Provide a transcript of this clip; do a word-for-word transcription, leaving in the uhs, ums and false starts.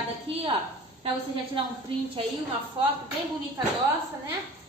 Aqui, ó, pra você já tirar um print aí, uma foto bem bonita nossa, né?